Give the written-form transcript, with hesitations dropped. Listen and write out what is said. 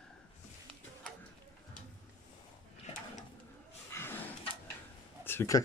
Как?